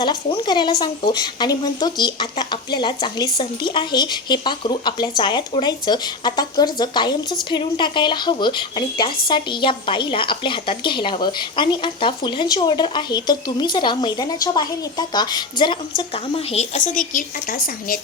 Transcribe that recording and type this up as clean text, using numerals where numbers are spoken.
Phone करायला सांगतो आणि म्हणतो की आता आपल्याला चांगली संधी आहे, हे पाखरू आपल्या जाळ्यात ओढायचं, आता कर्ज कायमचंच फेडून टाकायला हवं आणि त्यासाठी या बाईला आपल्या हातात घ्यायला हवं. आणि आता फुलांची ऑर्डर आहे, तर तुम्ही जरा मैदानाच्या बाहेर येता का, जरा आमचं काम आहे, असं देखील आता सांगण्यात.